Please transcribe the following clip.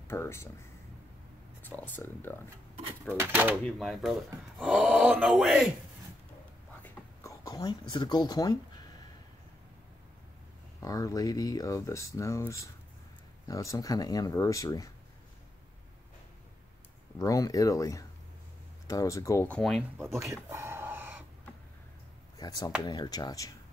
Person. It's all said and done. Brother Joe, he's my brother. Oh, no way! Fuck. Gold coin? Is it a gold coin? Our Lady of the Snows. No, it's some kind of anniversary. Rome, Italy. I thought it was a gold coin, but look at... Oh, got something in here, Chach.